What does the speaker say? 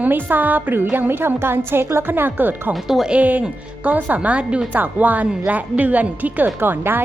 ไม่ทราบหรือยังไม่ทำการเช็คลัคนาเกิดของตัวเอง ก็สามารถดูจากวันและเดือนที่เกิดก่อนได้